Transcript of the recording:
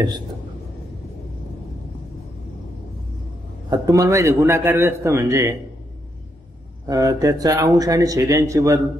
व्यस्त. आता तुम्हाला माहिती आहे, गुणाकार व्यस्त म्हणजे त्याचा अंश आणि छेद यांची.